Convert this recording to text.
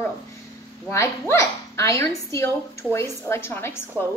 Like what? Iron, steel, toys, electronics, clothes.